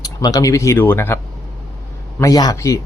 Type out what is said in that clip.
มันก็มีวิธีดูนะครับ ไม่ยากพี่